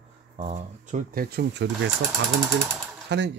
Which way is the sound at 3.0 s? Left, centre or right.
Right.